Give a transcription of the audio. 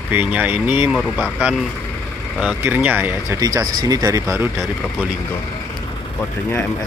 B-nya ini merupakan kirnya ya. Jadi chassis ini dari baru dari Probolinggo. Kodenya MS.